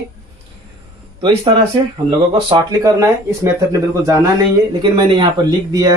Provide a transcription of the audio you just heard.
तो इस तरह से हम लोगों को शॉर्टली करना है, इस मेथड में बिल्कुल जाना नहीं है, लेकिन मैंने यहाँ पर लिख दिया।